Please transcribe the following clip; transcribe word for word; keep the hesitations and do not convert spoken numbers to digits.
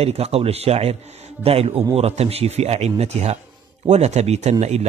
قول الشاعر: دع الأمور تمشي في أعنتها ولا تبيتن إلا.